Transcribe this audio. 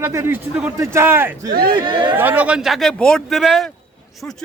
নিশ্চিত করতে চায়, জনগণ যাকে ভোট দেবে সুষ্ঠু।